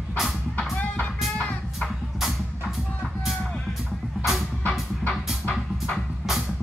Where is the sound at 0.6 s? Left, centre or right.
Left.